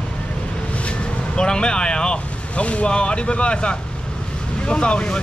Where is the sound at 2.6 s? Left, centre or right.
Left.